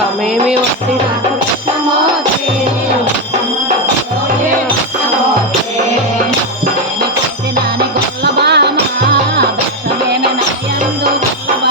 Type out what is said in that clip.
మేమి వచ్చినావు కృష్ణమూర్తి. చేసినాని గొల్లబామ, దోషమేమి నాయందు.